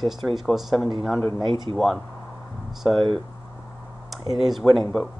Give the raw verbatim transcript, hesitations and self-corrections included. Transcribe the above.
S three scores seventeen hundred eighty-one. So it is winning, but